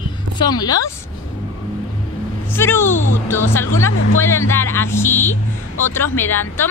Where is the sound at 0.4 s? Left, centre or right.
Centre.